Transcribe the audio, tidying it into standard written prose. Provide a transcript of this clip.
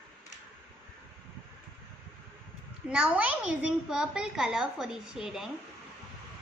Now I am using purple color for the shading.